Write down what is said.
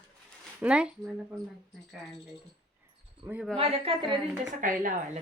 नाही. मला पण माहित नाही काय आणलंय ते. मग हे बघा. माझ्या कात्र्या दिलत्या सकाळी लावायला.